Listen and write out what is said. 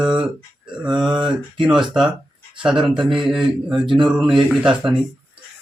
3 वाजता साधारणतः मी जुन्नरवरून येत असताना.